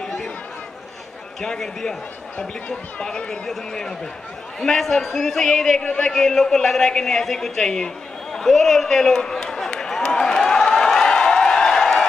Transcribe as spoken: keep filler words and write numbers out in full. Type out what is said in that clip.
क्या कर दिया, पब्लिक को पागल कर दिया तुमने यहाँ पे। मैं सर शुरू से यही देख रहा था कि इन लोग को लग रहा है कि नहीं ऐसे ही कुछ चाहिए, बोर हो रहे थे लोग।